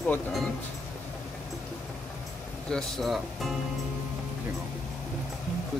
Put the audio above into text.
Important. Just put.